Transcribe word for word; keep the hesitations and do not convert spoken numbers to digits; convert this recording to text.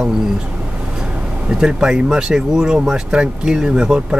Unidos. Este es el país más seguro, más tranquilo y mejor para